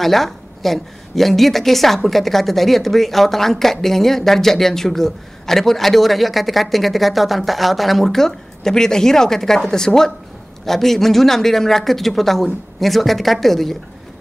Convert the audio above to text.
Kan, yang dia tak kisah pun kata-kata tadi, tapi Allah Ta'ala angkat dengannya darjat dia dalam syurga. Adapun ada orang juga kata-kata Allah Ta'ala murka, tapi dia tak hirau kata-kata tersebut, tapi menjunam dia dalam neraka 70 tahun dengan sebab kata-kata tu je.